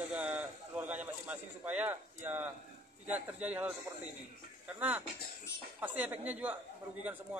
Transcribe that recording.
Jaga keluarganya masing-masing supaya ya tidak terjadi hal seperti ini. Karena pasti efeknya juga merugikan semua.